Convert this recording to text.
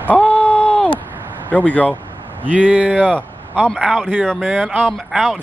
Oh, there we go. Yeah, I'm out here, man. I'm out.